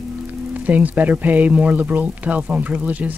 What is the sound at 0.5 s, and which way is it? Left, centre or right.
Speech, right.